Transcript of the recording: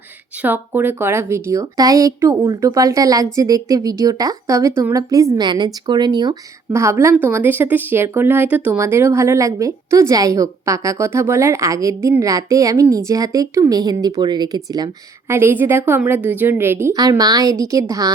শখ করে করা ভিডিও, তাই একটু উল্টোপাল্টা লাগছে দেখতে ভিডিওটা, তবে তোমরা প্লিজ ম্যানেজ করে নিও। ভাবলাম তোমাদের সাথে শেয়ার করলে হয়তো তোমাদেরও ভালো লাগবে। তো যাই হোক, পাকা কথা বলার আগের দিন রাতে আমি নিজে হাতে একটু মেহেন্দি পরে রেখেছিলাম। আর এই যে দেখো আমরা দুজন রেডি, আর মা এদিকে ধান।